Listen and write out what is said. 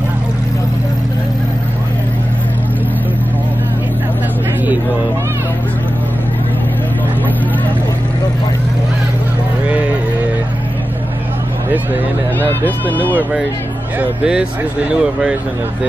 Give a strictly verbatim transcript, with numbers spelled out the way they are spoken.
The Evo. Red, yeah. This the another. This the newer version. So this is the newer version of this.